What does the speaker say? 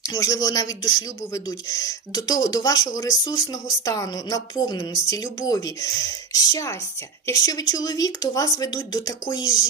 Можливо, навіть до шлюбу ведуть, до вашого ресурсного стану, наповненості, любові, щастя. Якщо ви чоловік, то вас ведуть до такої жінки.